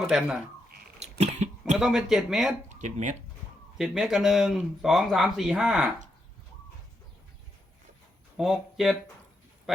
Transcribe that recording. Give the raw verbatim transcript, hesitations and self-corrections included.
ป้าแตนน่ะ มันก็ต้องเป็นเจ็ดเมตร เจ็ดเมตร เจ็ดเมตรกับหนึ่งสองสามสี่ห้าหกเจ็ด